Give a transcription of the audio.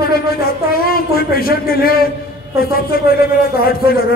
Hospital में जाता हूँ कोई पेशेंट के लिए तो सबसे पहले मेरा गार्ड से झगड़ा।